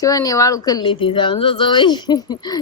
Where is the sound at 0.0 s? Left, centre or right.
Centre.